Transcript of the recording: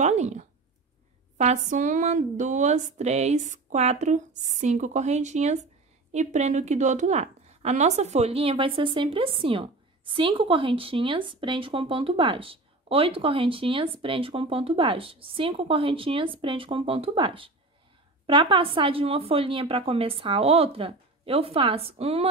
Bolinha. Faço uma, duas, três, quatro, cinco correntinhas e prendo aqui do outro lado. A nossa folhinha vai ser sempre assim, ó. 5 correntinhas, prende com ponto baixo. 8 correntinhas, prende com ponto baixo. 5 correntinhas, prende com ponto baixo. Pra passar de uma folhinha pra começar a outra, eu faço uma,